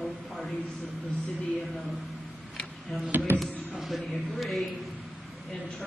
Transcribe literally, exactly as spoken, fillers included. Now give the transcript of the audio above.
Both parties, the city and the, and the waste company agree in terms.